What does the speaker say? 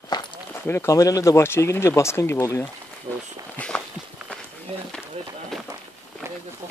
Böyle kamerayla da bahçeye gelince baskın gibi oluyor. Olsun.